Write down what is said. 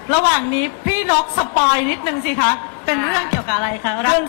ระหว่างนี้พี่นก spoil นิดนึงสิคะ เป็นเรื่องเกี่ยวกับอะไรคะ เรื่อง